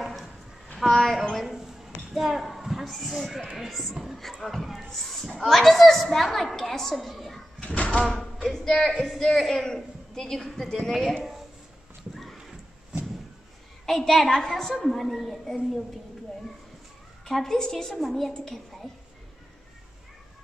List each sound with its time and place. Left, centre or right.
0.0 s a sound: centre
1.4 s a sound: centre
2.7 s a woman's voice: centre
7.6 s speech: left
8.0 s a woman's voice: centre
13.8 s a woman's voice: centre
17.2 s a man's voice: centre